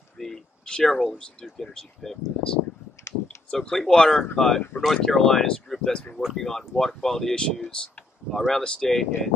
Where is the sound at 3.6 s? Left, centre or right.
Centre.